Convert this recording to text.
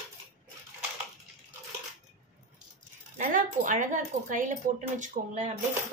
நல்லா இருக்கும், அழகாக இருக்கும். கையில் போட்டுன்னு வச்சுக்கோங்களேன், அப்படியே.